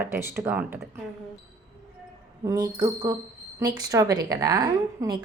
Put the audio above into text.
టేస్ట్గా ఉంటుంది. నీకు స్ట్రాబెర్రీ కదా, నీకు.